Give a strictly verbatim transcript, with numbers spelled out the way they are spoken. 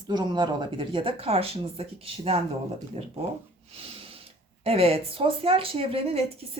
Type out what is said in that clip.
durumlar olabilir ya da karşınızdaki kişiden de olabilir bu. Evet, sosyal çevrenin etkisi.